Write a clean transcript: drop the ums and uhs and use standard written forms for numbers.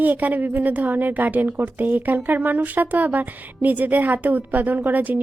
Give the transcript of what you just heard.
এখানে বিভিন্ন ধরনের গার্ডেন করতে। এখানকার মানুষরা তো আবার নিজেদের হাতে উৎপাদন করা জিনিস।